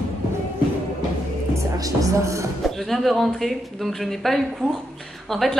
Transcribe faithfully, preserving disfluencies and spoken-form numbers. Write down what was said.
C'est archi bizarre. Je viens de rentrer, donc je n'ai pas eu cours. En fait,